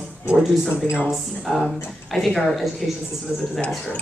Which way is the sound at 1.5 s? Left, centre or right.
Centre.